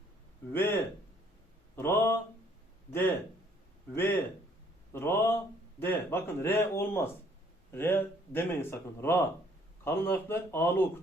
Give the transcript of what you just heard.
V, Ra, D. V, Ra, D. Bakın R olmaz. R demeyin sakın. Ra. Kalın harfler A'lı.